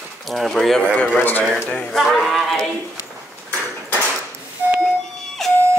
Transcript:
All right, bro. You have a good rest of your day. Bye.